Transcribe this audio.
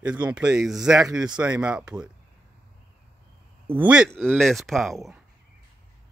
It's going to play exactly the same output with less power.